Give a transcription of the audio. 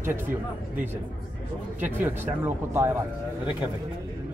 Jet fuel، diesel jet fuel، تستعمل وقود طائرات ريكافيك.